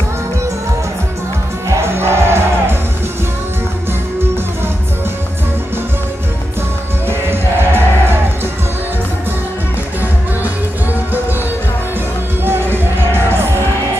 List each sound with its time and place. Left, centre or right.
1.7 s music: right
7.1 s music: right
12.4 s music: right